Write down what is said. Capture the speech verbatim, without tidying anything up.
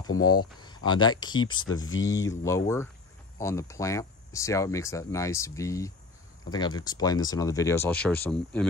Them all. Uh, that keeps the V lower on the plant. See how it makes that nice V? I think I've explained this in other videos. I'll show some images.